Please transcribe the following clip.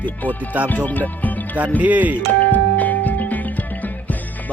โปรดติดตามชมกันที่